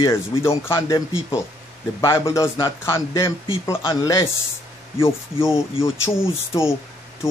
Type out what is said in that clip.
We don't condemn people. The Bible does not condemn people unless you choose to